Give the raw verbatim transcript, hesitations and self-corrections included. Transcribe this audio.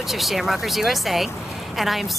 Of Shamrockers U S A, and I am